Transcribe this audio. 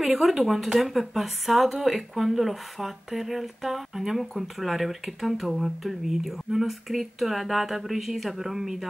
Mi ricordo quanto tempo è passato e quando l'ho fatta in realtà. Andiamo a controllare perché tanto ho fatto il video. Non ho scritto la data precisa, però mi dà.